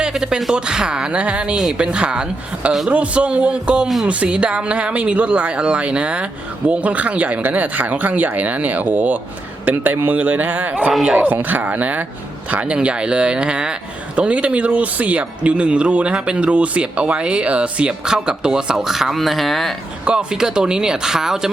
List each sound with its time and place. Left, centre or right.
0.0 s a sound: centre
0.5 s a man's voice: right
12.5 s speech: right
18.0 s speech: centre
20.1 s speech: centre